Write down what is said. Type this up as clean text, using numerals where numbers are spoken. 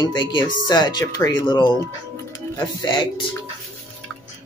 They give such a pretty little effect.